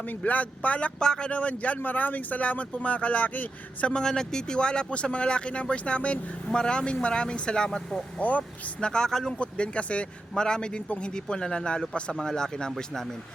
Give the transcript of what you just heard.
Aming vlog. Palakpakan naman dyan. Maraming salamat po mga kalaki sa mga nagtitiwala po sa mga lucky numbers namin. Maraming maraming salamat po. Ops, nakakalungkot din kasi marami din pong hindi po nananalo pa sa mga lucky numbers namin.